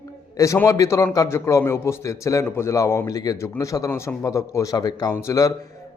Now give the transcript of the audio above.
এ সময় বিতরণ কার্যক্রমে উপস্থিত ছিলেন উপজেলা আওয়ামী লীগের যুগ্ম সাধারণ সম্পাদক ও সাবেক কাউন্সিলর।